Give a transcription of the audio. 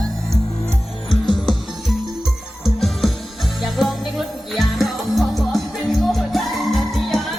อยากลองเด็กรุ่นอย่ารอ เป็นโอ้ยอย่า